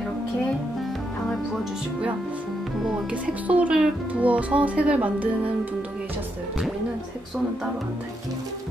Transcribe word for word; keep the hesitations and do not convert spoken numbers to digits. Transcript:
이렇게 방을 부어주시고요. 뭐 이렇게 색소를 부어서 색을 만드는 분도 계셨어요. 저희는 색소는 따로 안 탈게요.